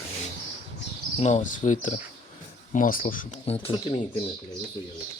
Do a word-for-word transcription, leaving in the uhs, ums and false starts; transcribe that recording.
На, ось витри. Масло, щоб не те. Що ти мені тими, блядь, ось я.